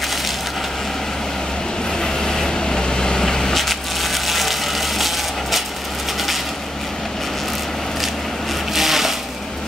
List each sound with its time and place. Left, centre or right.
2.0 s vehicle: centre
3.5 s crushing: centre
8.7 s sewing machine: centre